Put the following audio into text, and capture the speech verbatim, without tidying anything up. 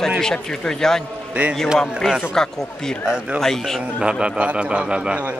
De șaptezeci și doi de ani, eu am prins-o ca copil aici. Da, da, da, da, da, da, da.